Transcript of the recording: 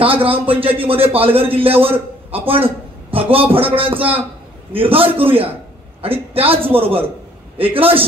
त्या ग्रामपंचायतीमध्ये पालघर जिल्ह्यावर आपण भगवा फडकण्याचा निर्धार करूया आणि त्याचबरोबर एकनाथ.